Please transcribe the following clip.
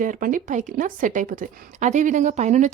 జరపండి, పైన సెట్ అయిపోతుంది. అదేవిధంగా పైన.